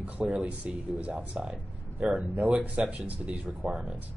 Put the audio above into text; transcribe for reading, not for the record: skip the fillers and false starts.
Clearly see who is outside. There are no exceptions to these requirements.